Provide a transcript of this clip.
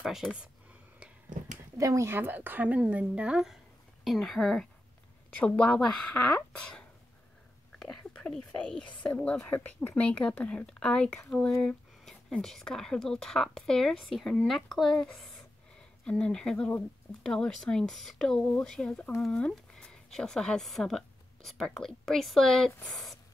Brushes. Then we have Carmelinda in her Chihuahua hat. Look at her pretty face. I love her pink makeup and her eye color. And she's got her little top there. See her necklace. And then her little dollar sign stole she has on. She also has some sparkly bracelets.